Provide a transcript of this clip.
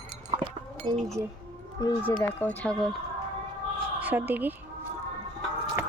এই যে দেখো ছাগল, সব দিকে।